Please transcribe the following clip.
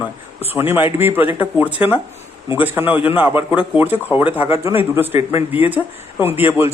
নয়। তো Sony might be এই প্রজেক্টটা করছে না, মুকেশ খান্না ওই জন্য আবার করে করছে, খবরে থাকার জন্য এই দুটো স্টেটমেন্ট দিয়েছে এবং দিয়ে বলছে।